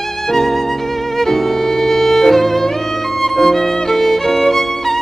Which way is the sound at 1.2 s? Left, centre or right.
Centre.